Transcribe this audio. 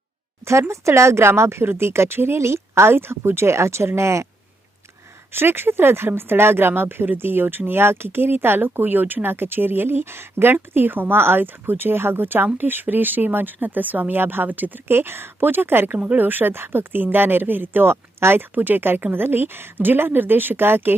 ಧರ್ಮಸ್ಥಳ ಗ್ರಾಮಾಭಿವೃದ್ಧಿ ಕಚೇರಿಯಲ್ಲಿ ಆಯುಧ ಪೂಜೆ ಆಚರಣೆ. ಶ್ರೀ ಕ್ಷೇತ್ರ ಧರ್ಮಸ್ಥಳ ಗ್ರಾಮಾಭಿವೃದ್ಧಿ ಯೋಜನೆಯ ಕಿಕ್ಕೇರಿ ತಾಲೂಕು ಯೋಜನಾ ಕಚೇರಿಯಲ್ಲಿ ಗಣಪತಿ ಹೋಮ, ಆಯುಧ ಪೂಜೆ ಹಾಗೂ ಚಾಮುಂಡೇಶ್ವರಿ ಶ್ರೀ ಮಂಜುನಾಥ ಸ್ವಾಮಿಯ ಭಾವಚಿತ್ರಕ್ಕೆ ಪೂಜಾ ಕಾರ್ಯಕ್ರಮಗಳು ಶ್ರದ್ಧಾಭಕ್ತಿಯಿಂದ ನೆರವೇರಿತು. ಆಯುಧ ಪೂಜೆ ಕಾರ್ಯಕ್ರಮದಲ್ಲಿ ಜಿಲ್ಲಾ ನಿರ್ದೇಶಕ ಕೆ.